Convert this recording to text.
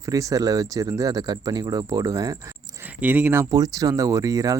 ஃப்ரீசரில் வச்சுருந்து அதை கட் பண்ணி கூட போடுவேன். இன்றைக்கி நான் பிடிச்சிட்டு வந்த ஒரு இறால்.